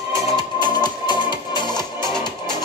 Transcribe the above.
(no speech)